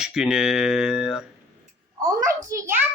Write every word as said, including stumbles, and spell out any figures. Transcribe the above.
Günü. Ona ya.